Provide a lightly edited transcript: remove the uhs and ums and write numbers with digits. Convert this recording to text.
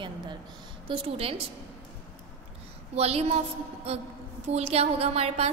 अंदर। तो students, volume of pool क्या होगा हमारे पास?